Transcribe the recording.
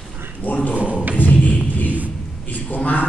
molto definiti, il comando.